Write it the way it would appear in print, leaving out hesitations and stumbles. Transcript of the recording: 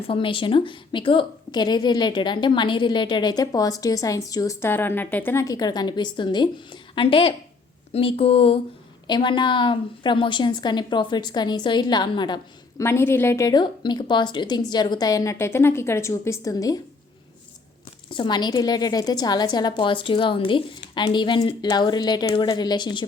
Confirmation మీకు career related అంటే money related అయితే పాజిటివ్ సైన్స్ చూస్తారు అన్నట్టయితే నాకు ఇక్కడ కనిపిస్తుంది. అంటే మీకు ఏమన్నా ప్రమోషన్స్ కానీ ప్రాఫిట్స్ కానీ, సో ఇట్లా అన్నమాట. మనీ రిలేటెడ్ మీకు పాజిటివ్ థింగ్స్ జరుగుతాయి అన్నట్టయితే నాకు ఇక్కడ చూపిస్తుంది. So money related అయితే చాలా చాలా పాజిటివ్గా ఉంది. And even love related కూడా రిలేషన్షిప్.